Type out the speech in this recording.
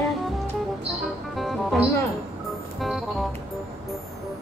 Chấm này.